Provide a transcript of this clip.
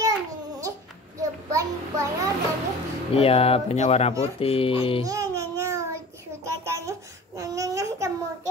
Iya, banyak warna putih.